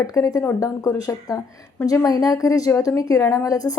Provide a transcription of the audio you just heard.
पटकन इथे note down करू शकता. म्हणजे महिन्याअखेरीस जेव्हा तुम्ही किराणा मालाचं.